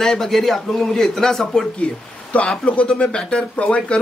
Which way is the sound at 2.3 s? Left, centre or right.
Left.